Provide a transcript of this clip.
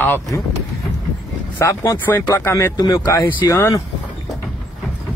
Alto, viu? Sabe quanto foi o emplacamento do meu carro esse ano?